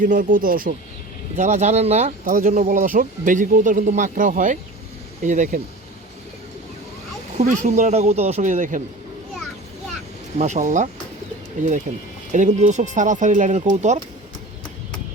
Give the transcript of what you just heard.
নর কবুতর দর্শক, যারা জানেন না তাদের জন্য বলা দর্শক, বেজি কবুতর কিন্তু মাকড়া হয়। এই যে দেখেন, খুবই সুন্দর একটা কবুতর দর্শক, এই যে দেখেন মাশাআল্লাহ। এই যে দেখেন, এটা কিন্তু দর্শক সারাসারি লাইনের কবুতর।